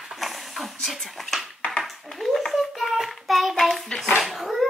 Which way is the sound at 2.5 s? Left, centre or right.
Centre.